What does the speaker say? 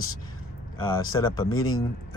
Set up a meeting.